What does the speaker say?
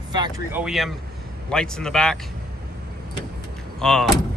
Factory OEM lights in the back.